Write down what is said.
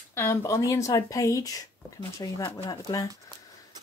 But on the inside page, can I show you that without the glare?